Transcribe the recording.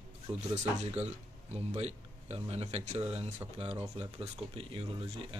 Rudra Surgical, Mumbai. We are manufacturer and supplier of laparoscopy, urology.